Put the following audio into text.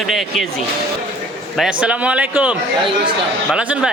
টাকা কেজি। ভাই আসসালামু আলাইকুম, ভালো আছেন ভাই?